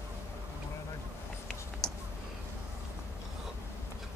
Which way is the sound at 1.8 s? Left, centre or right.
Centre.